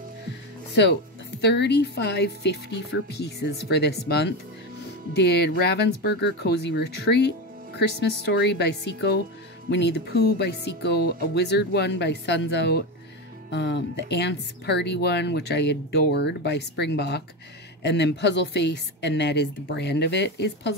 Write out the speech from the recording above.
So $35.50 for pieces for this month. Did Ravensburger Cozy Retreat, Christmas Story by Seiko, Winnie the Pooh by Seiko, A Wizard one by Suns Out, the Ants Party one, which I adored, by Springbok, and then Puzzle Face, and that is the brand of it, is